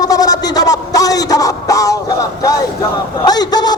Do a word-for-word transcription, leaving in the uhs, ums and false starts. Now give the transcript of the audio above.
মমতা ব্যানার্জি, জবাব চাই, জবাব দাও। এই জবাব।